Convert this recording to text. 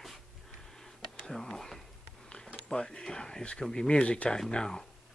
So, but it's going to be music time now.